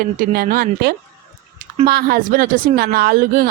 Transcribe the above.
తిన్నాను అంతే. మా హస్బెండ్ వచ్చేసి ఇంకా 4.